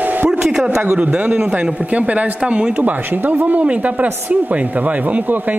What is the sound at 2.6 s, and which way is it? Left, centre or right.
Speech, right.